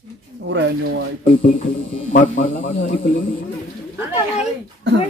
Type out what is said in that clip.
Uray nyo ipalpal. Magmalang nga ipalpal.